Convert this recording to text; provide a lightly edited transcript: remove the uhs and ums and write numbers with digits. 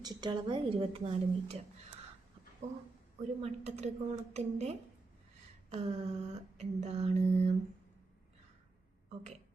ചുറ്റളവ് 24 മീറ്റർ. അപ്പോൾ ഒരു മട്ടത്രികോണത്തിന്റെ എന്താണ്? ഓക്കെ.